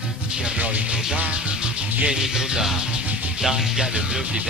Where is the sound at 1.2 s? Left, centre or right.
Right.